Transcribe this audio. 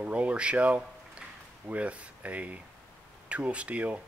Roller shell with a tool steel.